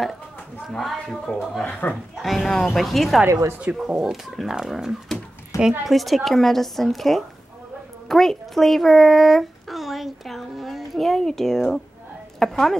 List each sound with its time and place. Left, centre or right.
0.7 s a woman's voice: centre
1.6 s speech: left
2.2 s a woman's voice: centre
3.3 s speech: right
3.7 s a woman's voice: centre